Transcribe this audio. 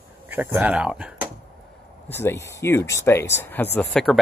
Check that out. This is a huge space. Has the thicker